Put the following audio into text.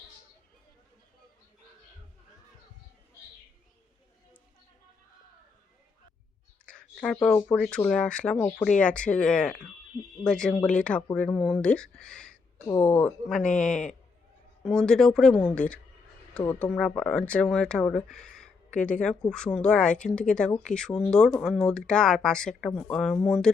তারপর ওপরে চলে আসলাম। ওপরেই আছে বজরংবলী ঠাকুরের মন্দির। তো মানে মন্দিরের উপরে মন্দির। তো তোমরা বজরংবলী ঠাকুরকে দেখে খুব সুন্দর। আর এখান থেকে দেখো কি সুন্দর নদীটা, আর পাশে একটা মন্দির।